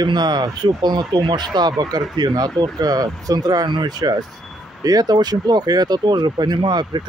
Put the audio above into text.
Именно всю полноту масштаба картины, а только центральную часть. И это очень плохо, я это тоже понимаю прекрасно.